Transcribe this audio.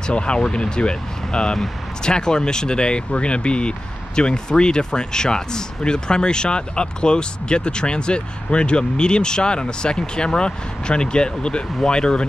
How we're gonna do it. To tackle our mission today, we're gonna be doing three different shots. We're gonna do the primary shot, the up close, get the transit. We're gonna do a medium shot on the second camera, trying to get a little bit wider of an